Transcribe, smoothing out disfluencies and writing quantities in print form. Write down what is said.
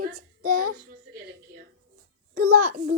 Çıktı? Çalışması gerekiyor.